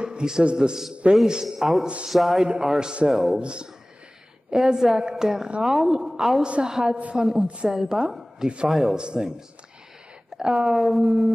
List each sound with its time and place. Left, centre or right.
0.0 s a man's voice: centre
2.0 s a sound: centre
2.4 s a woman's voice: centre
7.4 s a woman's voice: right
7.7 s a woman's voice: centre
8.1 s a sound: centre
8.6 s a woman's voice: centre
10.3 s speech: centre
10.7 s a sound: centre
11.1 s a woman's voice: centre